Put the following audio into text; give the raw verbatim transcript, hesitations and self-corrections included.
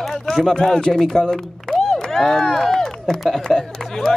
Je m'appelle Jamie Cullum. Um,